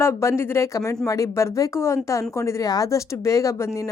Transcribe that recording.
ಬಂದಿದ್ರೆ ಕಮೆಂಟ್ ಮಾಡಿ, ಬರಬೇಕು ಅಂತ ಅಂದ್ಕೊಂಡಿದ್ರೆ ಆದಷ್ಟು ಬೇಗ ಬನ್ನಿ.